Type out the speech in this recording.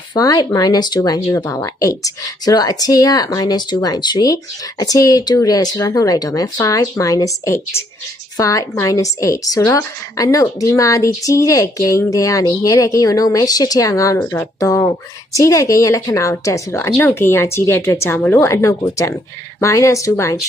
5 minus 2 by 3 to the power 8ဆိုတော့အခြေက minus 2 by 3အခြေတူတယ်ဆိုတော့နှုတ်လိုက်တော့မယ်5 minus 8 5 minus 8ဆိုတော့အနှုတ်ဒီမှာဒီကြီးတဲ့ game တွေကနေငယ်တဲ့ game ကိုနှုတ်မယ်8ထဲက5နှုတ်တော့3ကြီးတဲ့ game ရဲ့လက္ခဏာကိုတပ်ဆိုတော့အနှုတ် game ကကြီးတဲ့အတွက်ကြောင့်မလို့အနှုတ်ကိုတပ်မယ် minus 2 by